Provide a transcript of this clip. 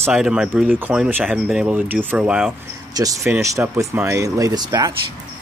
Side of my Brulu coin, which I haven't been able to do for a while. Just finished up with my latest batch.